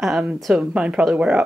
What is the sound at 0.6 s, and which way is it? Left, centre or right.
Speech, centre.